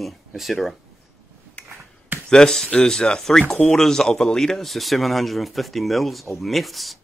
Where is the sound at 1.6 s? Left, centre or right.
Left.